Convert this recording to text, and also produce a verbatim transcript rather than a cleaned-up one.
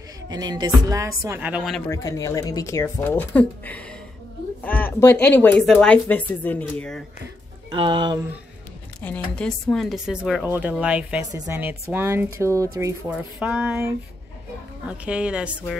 And in this last one, I don't want to break a nail. Let me be careful. uh, but anyways, the life vest is in here. Um, and in this one, this is where all the life vest is, and it's one, two, three, four, five. Okay, that's where.